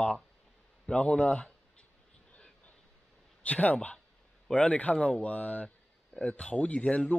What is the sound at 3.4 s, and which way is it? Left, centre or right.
Speech, left.